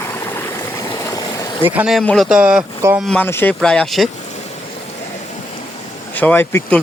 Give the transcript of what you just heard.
এখানে মূলত কম মানুষই প্রায় আসে, সবাই পিক।